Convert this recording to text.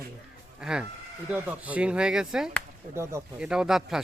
হ্যাঁ, এটাও দাঁত। শিং হয়ে গেছে। এটাও দাঁত। এটাও দাঁত ফাঁস।